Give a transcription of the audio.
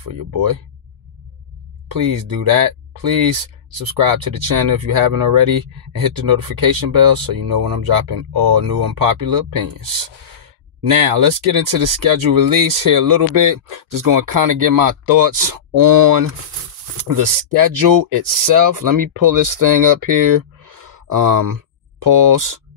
For your boy. Please do that. Please subscribe to the channel if you haven't already and hit the notification bell so you know when I'm dropping all new unpopular opinions. Now, let's get into the schedule release here a little bit. Just going to kind of get my thoughts on the schedule itself. Let me pull this thing up here. Pause.